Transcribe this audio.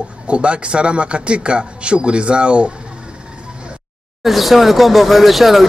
Kubaki salama katika shughuli zao. Nachosema ni kwamba wafanyabiashara.